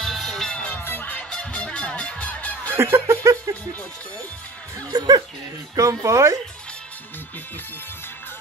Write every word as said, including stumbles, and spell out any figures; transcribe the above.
Não gostei. Não gostei. Como foi?